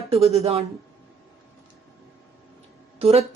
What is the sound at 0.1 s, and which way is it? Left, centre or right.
Speech, right.